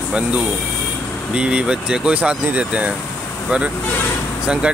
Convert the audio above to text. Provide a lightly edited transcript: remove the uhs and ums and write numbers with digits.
बंधु, बीवी, बच्चे कोई साथ नहीं देते हैं, पर संकट।